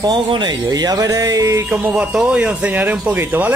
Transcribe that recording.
Pongo con ellos y ya veréis cómo va todo y os enseñaré un poquito, ¿vale?